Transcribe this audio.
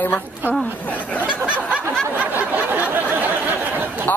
Kramer.